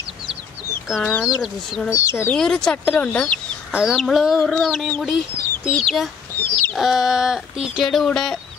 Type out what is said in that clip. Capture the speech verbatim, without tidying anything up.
കാണാമെന്ന് പ്രതീക്ഷിക്കണം. ചെറിയൊരു ചട്ടലുണ്ട്, അത് നമ്മൾ ഒരു തവണയും കൂടി തീറ്റ തീറ്റയുടെ കൂടെ.